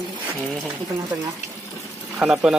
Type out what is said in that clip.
Di tengah-tengah. Hanapeun.